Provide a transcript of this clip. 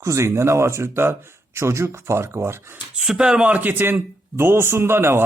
Kuzeyinde ne var çocuklar? Çocuk parkı var. Süpermarketin doğusunda ne var?